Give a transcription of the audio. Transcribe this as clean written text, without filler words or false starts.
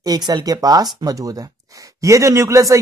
एक सेल के पास मौजूद है। ये जो न्यूक्लियस है।